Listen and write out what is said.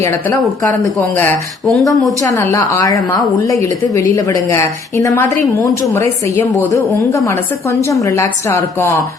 இடத்துல உட்கார்ந்துக்கோங்க. உங்க மூச்சா நல்லா ஆழமா உள்ள இழுத்து வெளியில விடுங்க. இந்த மாதிரி 3 முறை செய்யும் போது உங்க மனசு கொஞ்சம் ரிலாக்ஸ்டா இருக்கும்.